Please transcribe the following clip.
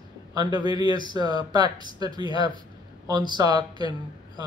under various pacts that we have on SAARC and